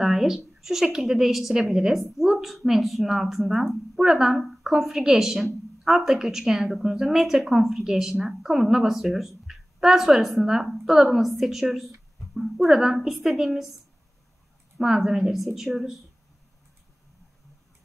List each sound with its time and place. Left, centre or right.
0.0 s a woman's voice: centre
12.6 s speech: centre
14.8 s a woman's voice: centre